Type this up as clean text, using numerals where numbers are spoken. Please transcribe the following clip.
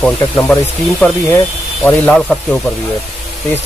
Contact number screen पर भी है और ये लाल ख़त के ऊपर भी है। तो इस।